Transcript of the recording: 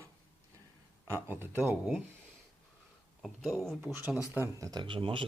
A od dołu wypuszcza następny, także może.